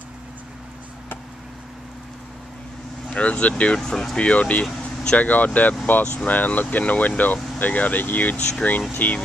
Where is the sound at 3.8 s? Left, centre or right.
Centre.